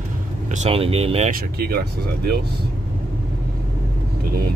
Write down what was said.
Pessoal, ninguém mexe aqui, graças a Deus. Todo mundo.